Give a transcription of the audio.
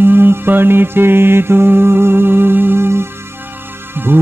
പണി ചെയ്തു.